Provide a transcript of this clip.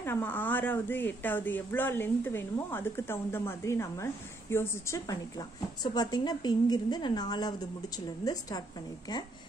நம்ம 6வது 8வது எவ்வளோ லென்த் வேணுமோ அதுக்கு தகுந்த மாதிரி நம்ம யோசிச்சு பண்ணிக்கலாம். ஸோ பார்த்தீங்கன்னா இப்போ இங்கிருந்து நான் 4வது முடிச்சுலேருந்து ஸ்டார்ட் பண்ணியிருக்கேன்.